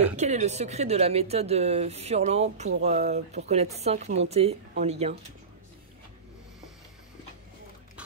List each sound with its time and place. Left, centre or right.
0.2 s speech: right